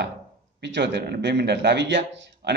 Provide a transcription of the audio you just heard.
75 અને 2 મીંડા એટલે આવી ગયા. અને